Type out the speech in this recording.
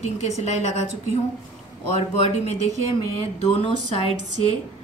Fitting के सिलाई लगा चुकी हूँ और बॉडी में देखिए मैं दोनों साइड से।